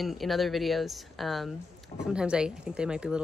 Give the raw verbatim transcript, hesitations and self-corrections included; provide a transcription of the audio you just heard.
In, in other videos, um, sometimes I, I think they might be a little